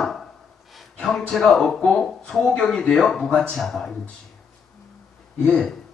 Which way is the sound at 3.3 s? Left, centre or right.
Centre.